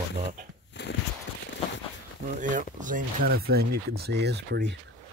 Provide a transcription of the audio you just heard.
Whatnot. Well, yeah, same kind of thing you can see is pretty.